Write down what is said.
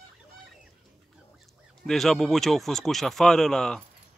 Deja bobocii au fost scoși afară la